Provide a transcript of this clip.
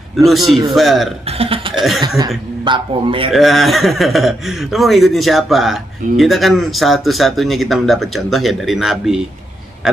Lucifer. Baphomet. Lu mau ngikutin siapa? Kita kan satu-satunya kita mendapat contoh ya dari Nabi.